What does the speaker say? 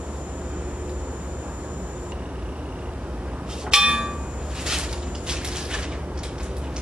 (no speech)